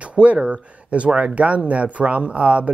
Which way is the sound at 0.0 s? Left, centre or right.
Right.